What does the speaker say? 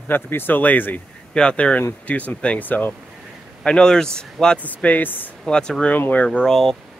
Not to be so lazy. Get out there and do some things. So I know there's lots of space, lots of room where we're all